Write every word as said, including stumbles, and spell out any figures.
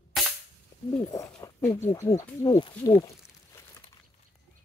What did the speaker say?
Uh, uh, uh, uh, uh, uh.